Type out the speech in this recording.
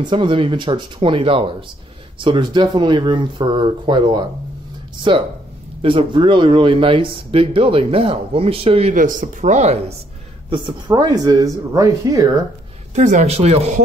And some of them even charge $20. So there's definitely room for quite a lot. So there's a really, really nice big building. Now, let me show you the surprise. The surprise is right here, there's actually a whole